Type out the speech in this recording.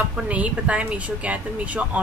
आपको नहीं पता है मीशो क्या है तो मीशो।